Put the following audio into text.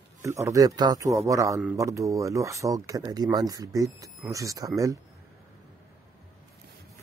الأرضية بتاعته عبارة عن برضو لوح صاج كان قديم عندي في البيت ملوش استعمال.